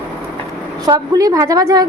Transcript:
সবগুলি ভাজা ভাজা হয়ে।